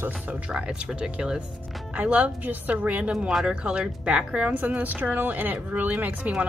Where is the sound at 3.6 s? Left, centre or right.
Centre.